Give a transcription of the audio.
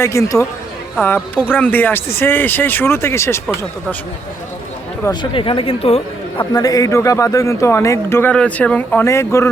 কিন্তু প্রোগ্রাম দিয়ে আসছে সেই শুরু থেকে শেষ পর্যন্ত দর্শক। তো দর্শক, এখানে কিন্তু আপনার এই ডোগা বাদেও কিন্তু অনেক ডোগা রয়েছে এবং অনেক গরু।